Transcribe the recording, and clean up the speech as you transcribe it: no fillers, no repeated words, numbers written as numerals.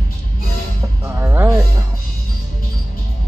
All right.